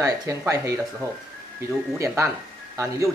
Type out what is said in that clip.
在天快黑的时候，比如5点半啊，你6。